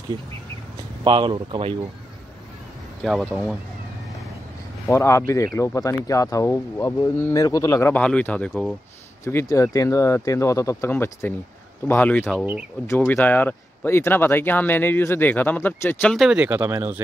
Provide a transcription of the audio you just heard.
कि पागल हो रखा भाई वो, क्या बताऊँ मैं। और आप भी देख लो, पता नहीं क्या था वो। अब मेरे को तो लग रहा भालू ही था देखो वो, क्योंकि तेंदुआ होता तब तक हम बचते नहीं, तो भालू ही था वो जो भी था यार। पर इतना पता है कि हाँ मैंने भी उसे देखा था, मतलब चलते हुए देखा था मैंने उसे।